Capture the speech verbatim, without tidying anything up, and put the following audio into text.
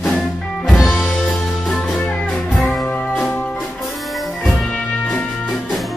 (no speech)